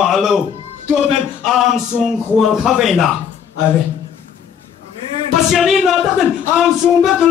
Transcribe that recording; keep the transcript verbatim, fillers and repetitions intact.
Lo ตัวเป็นอังสุงควรข้าเวนะอะไร Pasian in na takin ang sung bek.